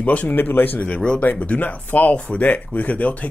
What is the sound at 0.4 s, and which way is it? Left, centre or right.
Speech, left.